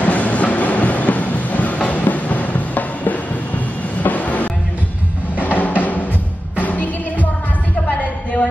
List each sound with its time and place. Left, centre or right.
0.0 s train: left
5.4 s music: left